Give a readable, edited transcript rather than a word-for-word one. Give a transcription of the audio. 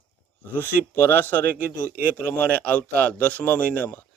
ઋષિ પરાશરે કીધું એ પ્રમાણે આવતા 10મા મહિનામાં.